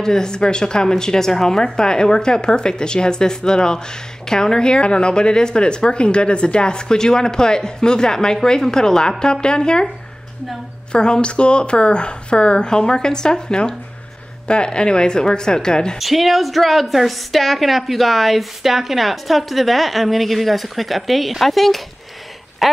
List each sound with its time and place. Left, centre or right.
0.0 s a woman's voice: centre
10.9 s a woman's voice: centre
16.0 s a woman's voice: centre
22.6 s a sound: centre